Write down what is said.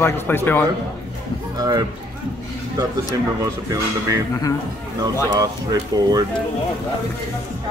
Like this place, Taylor? I thought this seemed the most appealing to me. No sauce, straightforward.